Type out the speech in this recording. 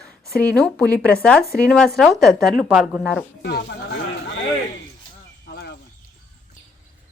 శ్రీను, పులిప్రసాద్, శ్రీనివాసరావు తదితరులు పాల్గొన్నారు.